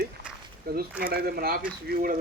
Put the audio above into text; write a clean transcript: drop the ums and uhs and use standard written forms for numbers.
ఇక్కడ చూసుకున్నట్టయితే మన ఆఫీస్ వ్యూ కూడా.